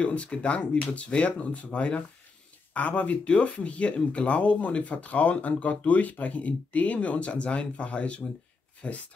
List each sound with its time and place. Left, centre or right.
0.0 s speech: left